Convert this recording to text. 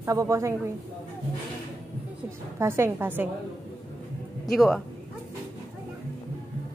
Apa-apa sing kuwi? Basing, basing. Jiko.